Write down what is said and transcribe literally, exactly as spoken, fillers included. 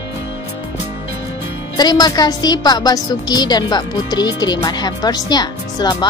Terima kasih Pak Basuki dan Mbak Putri kiriman hampersnya. Selama